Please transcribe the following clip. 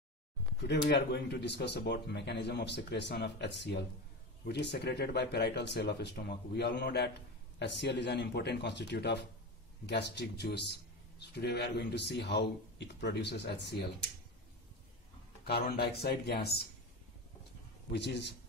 Today we are going to discuss about mechanism of secretion of HCl, which is secreted by parietal cell of stomach. We all know that HCl is an important constituent of gastric juice. So today we are going to see how it produces HCl. Carbon dioxide gas, which is